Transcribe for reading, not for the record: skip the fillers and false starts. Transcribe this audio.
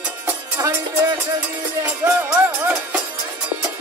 अरे देश दी।